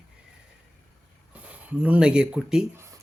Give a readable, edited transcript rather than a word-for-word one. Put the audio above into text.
ನುಣ್ಣಗೆ ಕುಟ್ಟಿ.